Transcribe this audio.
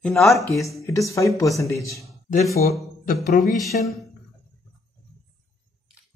In our case, it is 5%. Therefore, the provision